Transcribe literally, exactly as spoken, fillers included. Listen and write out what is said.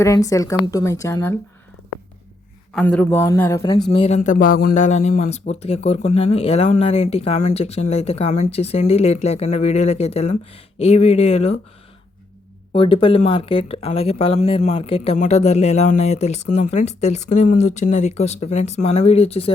Friends, welcome to my channel. అందరూ బాగున్నారా friends? మీరంతా బాగుండాలని మనస్ఫూర్తిగా కోరుకుంటున్నాను. ఎలా ఉన్నారేంటి కామెంట్ సెక్షన్లో అయితే కామెంట్ చేసేయండి. లేట్ లేకుండా వీడియోలోకి అయితే వెళ్దాం. ఈ వీడియోలో వడ్డిపల్లి మార్కెట్ అలాగే పలమనేరు మార్కెట్ టమాటా ధరలు ఎలా ఉన్నాయో తెలుసుకుందాం ఫ్రెండ్స్. తెలుసుకునే ముందు చిన్న రిక్వెస్ట్ ఫ్రెండ్స్, మన వీడియో చూసే.